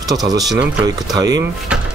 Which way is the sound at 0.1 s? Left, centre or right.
Centre.